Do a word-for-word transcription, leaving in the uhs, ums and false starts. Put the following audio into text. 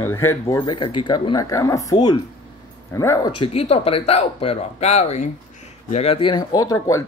El headboard, ve que aquí cabe una cama full. De nuevo, chiquito, apretado, pero cabe. Y acá tienes otro cuarto.